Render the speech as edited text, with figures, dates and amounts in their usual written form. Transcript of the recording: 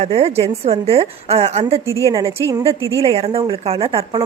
Gents வந்து அந்த திதியை நினைச்சு இந்த திதியில இறந்தவங்களுக்கான தர்ப்பணம்.